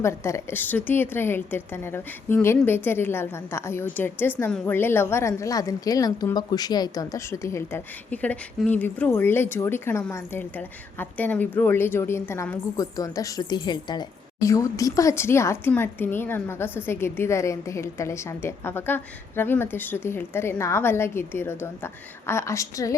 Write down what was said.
ಬರ್ತಾರೆ. ಶ್ರುತಿ ಹತ್ರ ಹೇಳ್ತಿರ್ತಾನೆ ರವಿ, ನಿಂಗೇನು ಬೇಜಾರಿಲ್ಲ ಅಲ್ವಾ ಅಂತ. ಅಯ್ಯೋ ಜಡ್ಜಸ್ ನಮ್ಗೆ ಒಳ್ಳೆ ಲವರ್ ಅಂದ್ರಲ್ಲ, ಅದನ್ನು ಕೇಳಿ ನಂಗೆ ತುಂಬ ಖುಷಿ ಆಯಿತು ಅಂತ ಶ್ರುತಿ ಹೇಳ್ತಾಳೆ. ಈ ಕಡೆ ನೀವಿಬ್ಬರು ಒಳ್ಳೆ ಜೋಡಿ ಕಣಮ್ಮ ಅಂತ ಹೇಳ್ತಾಳೆ. ಅತ್ತೆ ನಾವಿಬ್ಬರು ಒಳ್ಳೆ ಜೋಡಿ ಅಂತ ನಮಗೂ ಗೊತ್ತು ಅಂತ ಶ್ರುತಿ ಹೇಳ್ತಾಳೆ. ಅಯ್ಯೋ ದೀಪ ಹಚ್ಚಿರಿ, ಆರತಿ ಮಾಡ್ತೀನಿ, ನನ್ನ ಮಗ ಸೊಸೆ ಗೆದ್ದಿದ್ದಾರೆ ಅಂತ ಹೇಳ್ತಾಳೆ ಶಾಂತಿ. ಆವಾಗ ರವಿ ಮತ್ತು ಶ್ರುತಿ ಹೇಳ್ತಾರೆ, ನಾವೆಲ್ಲ ಗೆದ್ದಿರೋದು ಅಂತ. ಅಷ್ಟರಲ್ಲಿ.